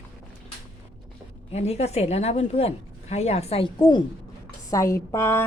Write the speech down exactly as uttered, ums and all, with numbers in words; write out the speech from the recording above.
แค่นี้ก็เสร็จแล้วนะเพื่อนๆ ใครอยากใส่กุ้ง ใส่ปลา